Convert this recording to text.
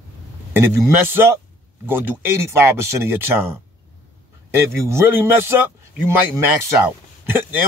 And if you mess up, you're going to do 85% of your time. And if you really mess up, you might max out. They